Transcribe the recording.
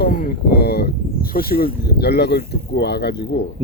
처음 소식을 연락을 듣고 와가지고.